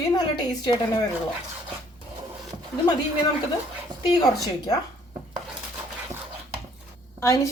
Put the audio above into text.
നല്ല ടേസ്റ്റി ആയിട്ട് തന്നെ വരുള്ളൂ. ഇത് മതി. ഇനി നമുക്കിത് തീ കുറച്ച് വയ്ക്കാം. അതിന്.